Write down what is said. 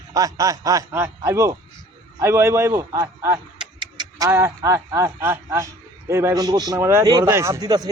আয় আয় আয় আয়, আইবো আইবো আইবো আইবো, আয় আয় আয় আয় আয় আয় আয় আয়। এই ভাই কিন্তু করতো না, আমার ধরে।